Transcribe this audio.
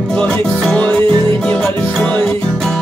Домик свой небольшой.